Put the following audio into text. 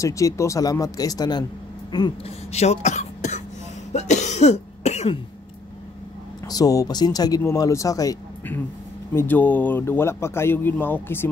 Sir Chito, salamat kay tanan. Shout out. So pasensya gid mo mga lods ha, kay medyo wala pa kayo gyud ma-okay si.